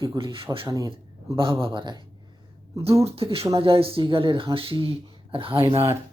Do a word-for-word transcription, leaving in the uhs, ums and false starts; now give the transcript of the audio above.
গুলি শ্মশানের বাহবা বাড়ায়। দূর থেকে শোনা যায় শৃগালের হাসি আর হায়নার।